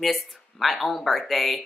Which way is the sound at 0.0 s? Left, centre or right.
Centre.